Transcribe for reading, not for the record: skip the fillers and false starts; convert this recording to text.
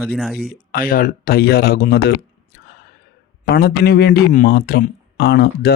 അതിനായി അയാൾ തയ്യാറാകുന്നത്. പണത്തിനു വേണ്ടി മാത്രം ആണ്.